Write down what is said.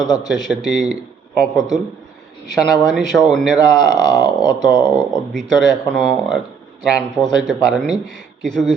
যাচ্ছে সেটি অপ্রতুল। সেনাবাহিনী সহ অন্যেরা অত ভিতরে এখনও ত্রাণ পৌঁছাইতে পারেননি। কিছু কিছু।